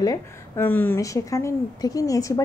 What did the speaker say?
সেখানে থেকেই নিয়েছি। বাট।